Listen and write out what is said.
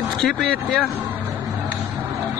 Keep it, yeah.